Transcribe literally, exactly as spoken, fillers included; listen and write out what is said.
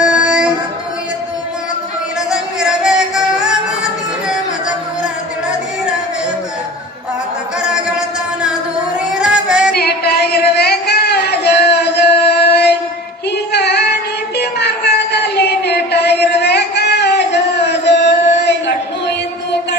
ಮಾತು ಎದ್ದು ಮಾತು ಇರದಂಗಿರಬೇಕ, ಮಾತಿನ ಮಜಬೂರ ತಿಳಿದಿರಬೇಕ, ಪಾತಕರ ಗೆಳತನ ದೂರಿರಬೇಕ. ನೇಟಾಗಿರ್ಬೇಕ ಜೋ ಜೋಯ್. ಹಿಂಗ ನೀತಿ ಮಾರ್ಗದಲ್ಲಿ ನೇಟಾಗಿರ್ಬೇಕ ಜೋ ಜೋಯ್. ಕಣ್ಣು ಇದ್ದು.